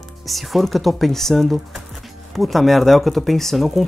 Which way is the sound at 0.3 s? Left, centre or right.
Centre.